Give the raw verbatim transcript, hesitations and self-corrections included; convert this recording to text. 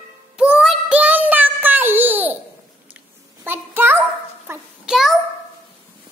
पोट्यांना काही. पटाव पटाव.